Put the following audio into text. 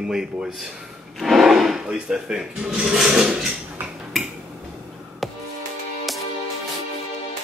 Way, boys. At least I think.